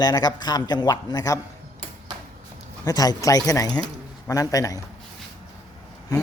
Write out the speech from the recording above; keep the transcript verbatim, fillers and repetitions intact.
แล้วนะครับ ข้ามจังหวัดนะครับ ให้ถ่ายไกลแค่ไหนฮะวันนั้นไปไหน